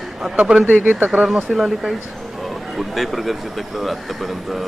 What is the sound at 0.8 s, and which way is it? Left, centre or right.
Speech, right.